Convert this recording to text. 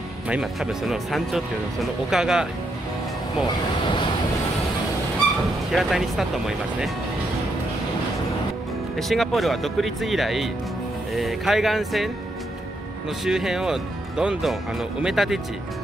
まあ、今多分その山頂っていうのはその丘がもう平たいにしたと思いますね。シンガポールは独立以来、海岸線の周辺をどんどん埋め立て地。